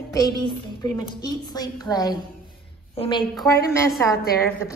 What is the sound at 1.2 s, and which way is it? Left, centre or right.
A woman's voice, centre.